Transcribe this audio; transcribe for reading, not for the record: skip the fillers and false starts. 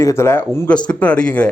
இயக்கத்தில் உங்கள் ஸ்கிரிப்ட் நடிக்கிறீங்களே.